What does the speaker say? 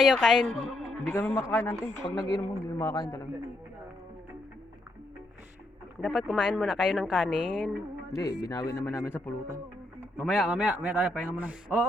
Kayo kain. Hindi kami makakain, ante. Pag nag-inom mo, hindi kami makakain talaga. Dapat kumain muna kayo ng kanin. Hindi, binawi naman namin sa pulutan. Mamaya, mamaya, mamaya tayo, pahinga muna. Oo.